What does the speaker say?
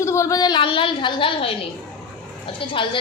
শুধু বলবো যে লাল লাল ঝাল ঝাল হয়নি আজকে, ঝাল ঝাল।